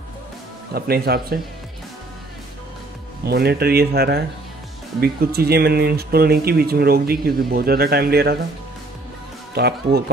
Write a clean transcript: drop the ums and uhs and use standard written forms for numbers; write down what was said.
अपने हिसाब से। मॉनिटर ये सारा है। अभी कुछ चीज़ें मैंने इंस्टॉल नहीं की, बीच में रोक दी क्योंकि बहुत ज़्यादा टाइम ले रहा था। तो आपको।